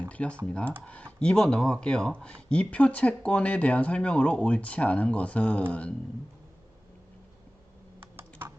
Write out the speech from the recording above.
틀렸습니다. 2번 넘어갈게요. 이표채권에 대한 설명으로 옳지 않은 것은?